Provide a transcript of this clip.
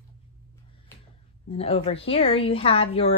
And over here you have your